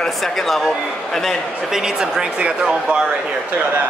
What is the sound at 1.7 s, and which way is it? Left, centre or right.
Speech, centre.